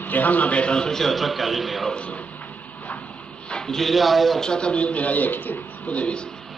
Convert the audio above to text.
Det är hamnarbetarna som kör truckar numera också. Betyder det också att det har blivit mer jäktigt på det viset?